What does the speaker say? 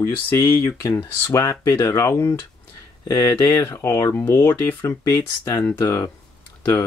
You see, you can swap it around. There are more different bits than the